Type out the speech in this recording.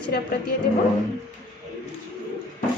সিরাপটা দিয়ে দেব।